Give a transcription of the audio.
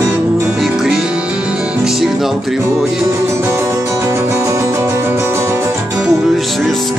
И крик, сигнал тревоги, пульс виска.